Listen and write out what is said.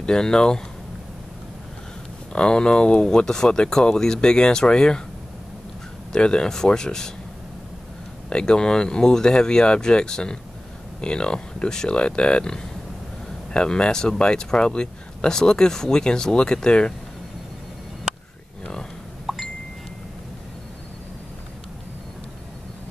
Didn't know. I don't know what the fuck they're called, but these big ants right here, they're the enforcers. They go and move the heavy objects and, you know, do shit like that and have massive bites probably. Let's look if we can look at their, you know.